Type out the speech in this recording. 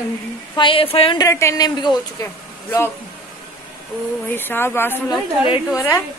510 MB का हो चुका है ब्लॉग। ओ भाई साहब, आज थोड़ा तो लेट हो रहा है।